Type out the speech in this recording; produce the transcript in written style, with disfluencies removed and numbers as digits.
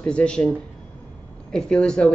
Position, I feel as though